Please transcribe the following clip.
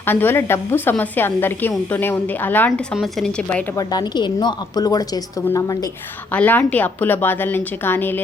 అందువల్ల డబ్బు సమస్య అందరికీ ఉంటూనే ఉంది. అలాంటి సమస్య నుంచి బయటపడడానికి ఎన్నో అప్పులు కూడా చేస్తూ ఉన్నామండి. అలాంటి అప్పుల బాధల నుంచి కానీ.